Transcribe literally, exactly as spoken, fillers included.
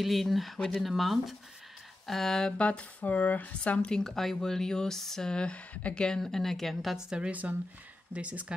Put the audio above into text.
Clean within a month, uh, but for something I will use uh, again and again. That's the reason this is kind.